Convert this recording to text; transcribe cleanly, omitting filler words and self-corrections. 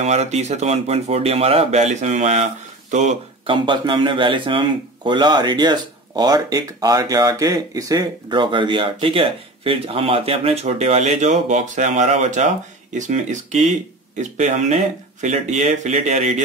हमारा 30 है तो 1.4D हमारा 42 mm आया। तो कंपास में हमने 42 mm खोला रेडियस और एक आर्क लगा के इसे ड्रॉ कर दिया, ठीक है। फिर हम आते हैं अपने छोटे वाले जो बॉक्स है हमारा बचा, इसमें इस पे हमने फिलेट या रेडियस।